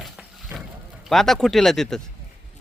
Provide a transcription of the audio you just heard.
बांधा खुटीला तिथंच.